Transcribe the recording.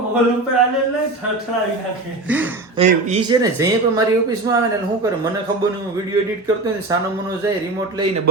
Hall ઉપર આલે એટલે ઠઠડાવી નાખે. એ ઈ છે ને, જઈએ પણ મારી ઓફિસમાં આવે ને એટલે શું કરે, મને ખબર નહીં, હું વિડીયો એડિટ કરતો હોય ને, સાનો મનો જાય રિમોટ લઈને.